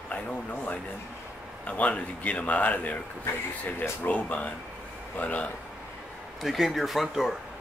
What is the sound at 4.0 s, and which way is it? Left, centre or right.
A man's voice, left.